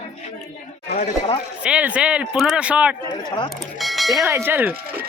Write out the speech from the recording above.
Sale sale 15 shot. এ ভাই চল।